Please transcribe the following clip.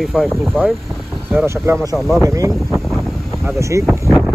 3525. سيارة شكلها ما شاء الله جميل، حاجة شيك.